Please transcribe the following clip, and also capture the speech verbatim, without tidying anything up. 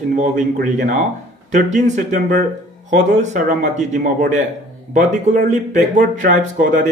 Involving kuri kena thirteen September Hotel Saramati Dimapur de particularly backward tribes quota.